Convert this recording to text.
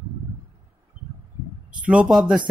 Slope of the